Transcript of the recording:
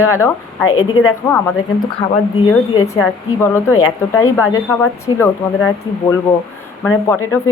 গেল। আর এদিকে দেখো আমাদের কিন্তু খাবার দিয়েও দিয়েছে। আর কি বলো তো, এতটাই বাজে খাবার ছিল, তোমাদের আর কি বলবো, মানে পটেটো।